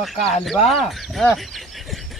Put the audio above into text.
का हाल बा? हाँ।